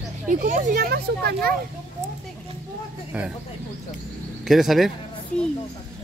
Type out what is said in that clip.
¿Y cómo se llama su canal? A ver. ¿Quieres salir? Sí.